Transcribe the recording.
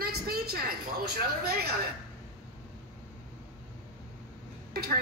Next paycheck. Publish another video then. Return.